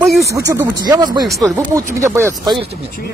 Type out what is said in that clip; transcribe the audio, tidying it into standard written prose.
Боюсь, вы что думаете, я вас боюсь, что ли? Вы будете меня бояться, поверьте мне.